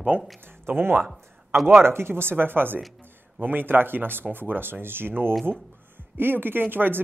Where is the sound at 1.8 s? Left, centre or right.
Right.